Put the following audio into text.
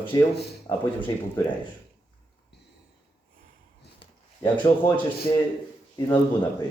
Вчив, а потім ще й повторяєш. Якщо хочеш, ти і на лбу напишеш.